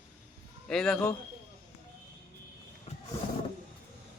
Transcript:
এই দেখো।